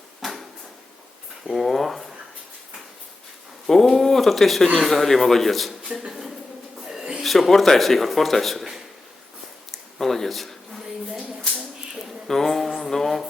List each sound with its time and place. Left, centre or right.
0.2 s a sound: centre
1.5 s speech: centre
3.7 s speech: centre
5.9 s speech: centre
6.9 s bird: centre
7.2 s speech: centre
9.7 s a sound: centre
12.3 s speech: centre
12.6 s a sound: centre